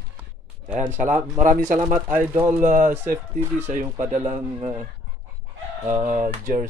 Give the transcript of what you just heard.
Ayan, maraming salamat Idol Sef TV sa iyong padalang jersey.